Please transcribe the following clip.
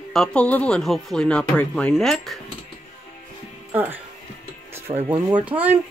Up a little and hopefully not break my neck. Let's try one more time.